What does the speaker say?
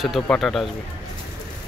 দোপাট্টাটা আসবে।